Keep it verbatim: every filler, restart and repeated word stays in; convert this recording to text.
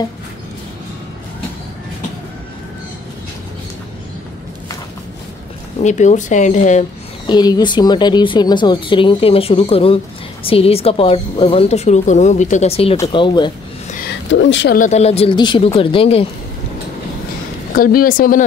ये pure sand है, ये रिव्यू सीमेंट है। रिव्यू सीमेंट मैं सोच रही हूँ कि मैं शुरू करूँ, सीरीज़ का पार्ट वन तो शुरू करूँ, अभी तक ऐसे ही लटका हुआ है, तो इंशाअल्लाह ताला जल्दी शुरू कर देंगे। कल भी वैसे मैं बना।